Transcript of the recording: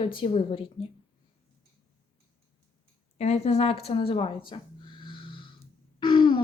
Оці виворітні. Я навіть не знаю, як це називається.